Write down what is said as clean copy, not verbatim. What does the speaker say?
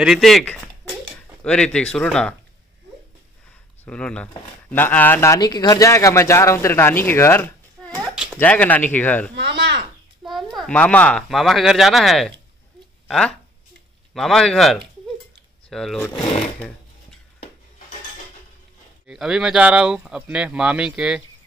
ऋतिक, ओ ऋतिक सुनो ना, सुनो ना, नानी के घर जाएगा? मैं जा रहा हूँ तेरे नानी के घर। जाएगा नानी के घर? मामा। मामा, मामा के घर जाना है? आ? मामा के घर, चलो ठीक है। अभी मैं जा रहा हूँ अपने मामी के।